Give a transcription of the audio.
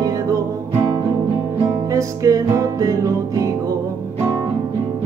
Miedo, es que no te lo digo.